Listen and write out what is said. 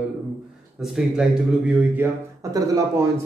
Street ലൈറ്റുകൾ ഉപയോഗിക്കുക, അത്തരത്തിലുള്ള പോയിന്റ്സ്.